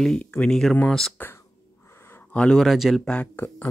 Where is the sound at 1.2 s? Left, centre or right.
Left.